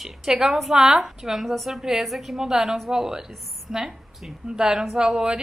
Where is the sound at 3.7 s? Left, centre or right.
Centre.